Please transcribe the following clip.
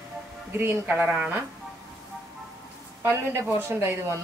Green കളറാണ്. പല്ലുവിന്റെ portion ഇത് വന്നു.